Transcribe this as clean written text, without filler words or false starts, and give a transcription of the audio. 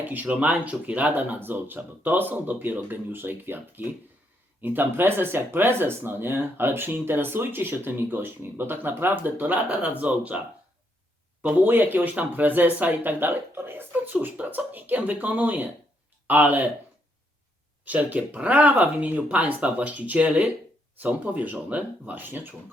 Jakiś Romańczuk i Rada Nadzorcza, bo to są dopiero geniusze i kwiatki. I tam prezes jak prezes, no nie? Ale przyinteresujcie się tymi gośćmi, bo tak naprawdę to Rada Nadzorcza powołuje jakiegoś tam prezesa i tak dalej, który jest, no cóż, pracownikiem, wykonuje. Ale wszelkie prawa w imieniu państwa właścicieli są powierzone właśnie członkom.